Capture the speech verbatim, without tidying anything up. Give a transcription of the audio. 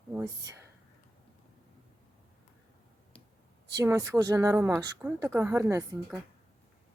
Ось. Чимось схожа на ромашку. Ну, така гарнесенька.